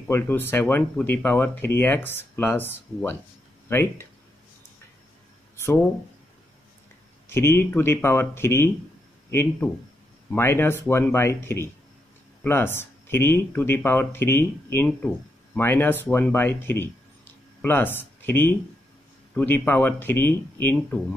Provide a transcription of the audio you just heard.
Equal to 7 to the power 3x plus 1, right? So 3 to the power 3 into minus 1 by 3 plus 3 to the power 3 into minus 1 by 3 plus 3 to the power 3 into